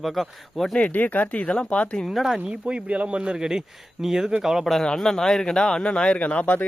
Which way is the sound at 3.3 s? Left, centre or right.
Centre.